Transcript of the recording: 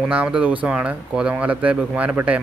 മൂന്നാമത്തെ ദിവസമാണ്. കോതമംഗലത്തെ ബഹുമാനപ്പെട്ട.